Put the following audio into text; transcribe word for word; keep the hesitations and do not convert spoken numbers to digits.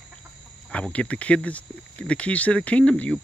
I will give the kid the, the keys to the kingdom to you.